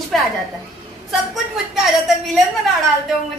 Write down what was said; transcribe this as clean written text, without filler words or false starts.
पे आ जाता है, सब कुछ मुझ पे आ जाता है, विलन बना डालते हो मुझे।